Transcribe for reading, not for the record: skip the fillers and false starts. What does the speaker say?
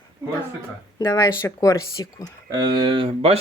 Корсика. Давай ще Корсіку. Бачите,